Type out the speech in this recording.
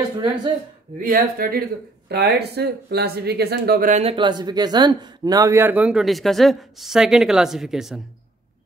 Students, we have studied triads classification, Dobereiner classification. Now we are going to discuss second classification.